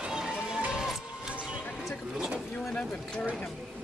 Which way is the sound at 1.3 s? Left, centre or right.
Right.